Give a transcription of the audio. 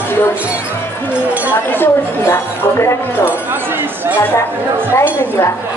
囲り、巻き障子には極楽鳥、また内部には。